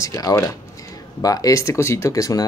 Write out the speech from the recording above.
Ahora va este cosito que es una